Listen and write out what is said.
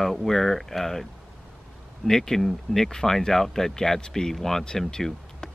Where Nick finds out that Gatsby wants him to